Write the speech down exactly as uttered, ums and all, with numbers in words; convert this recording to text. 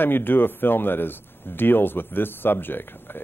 You do a film that is deals with this subject,